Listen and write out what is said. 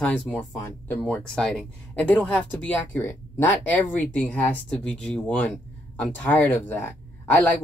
Times more fun. They're more exciting. And they don't have to be accurate. Not everything has to be G1. I'm tired of that. I like